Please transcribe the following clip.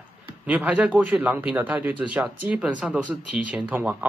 女排在过去郎平的带队之下，基本上都是提前通往奥。